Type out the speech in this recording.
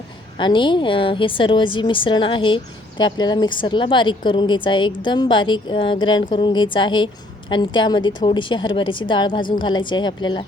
आणि हे सर्व जी मिश्रण आहे ते आपल्याला मिक्सरला बारीक करून घ्यायचं आहे, एकदम बारीक ग्राइंड करून घ्यायचं आहे. आणि त्यामध्ये थोडीशी हरभऱ्याची डाळ भाजून घालायची आहे आपल्याला.